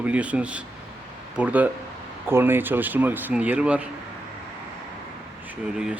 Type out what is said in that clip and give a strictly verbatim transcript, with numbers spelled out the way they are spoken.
Biliyorsunuz burada kornayı çalıştırmak için yeri var. Şöyle göstereyim.